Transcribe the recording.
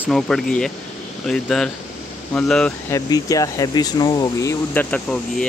Snow पड़ गई है और इधर मतलब हैवी क्या हैवी स्नो हो गई, उधर तक हो गई है।